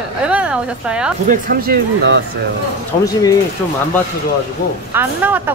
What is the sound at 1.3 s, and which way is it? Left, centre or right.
Speech, right.